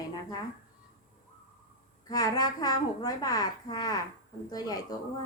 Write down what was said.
นะคะ ค่ะราคา600 บาทค่ะ คนตัวใหญ่ตัวอ้วน